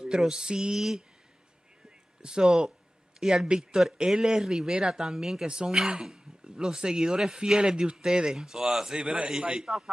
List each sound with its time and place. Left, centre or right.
0.0 s speech: centre
2.2 s speech: centre
5.5 s speech: centre
5.8 s speech: centre
9.0 s speech: centre